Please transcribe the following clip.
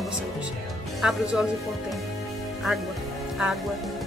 Você hoje. Abra os olhos e contemple. Água, água.